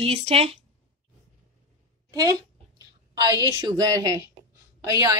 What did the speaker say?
Yeast है और ये शुगर है और ये।